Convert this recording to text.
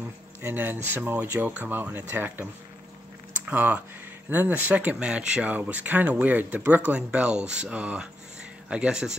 And then Samoa Joe come out and attacked him. And then the second match was kind of weird. The Brooklyn Bells, I guess it's